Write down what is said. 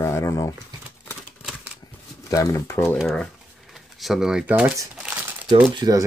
I don't know. Diamond and Pearl era. Something like that. Still 2000.